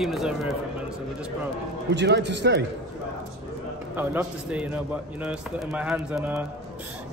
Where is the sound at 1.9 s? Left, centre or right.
Right.